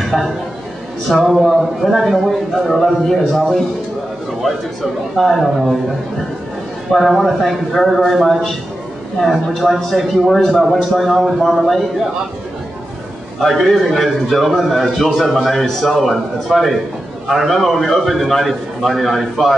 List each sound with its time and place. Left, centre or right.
0.1 s speech: centre
1.1 s speech: centre
5.1 s speech: centre
6.9 s speech: centre
13.4 s speech: centre